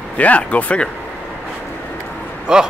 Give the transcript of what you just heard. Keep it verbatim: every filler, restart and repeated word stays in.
Yeah, go figure. Oh.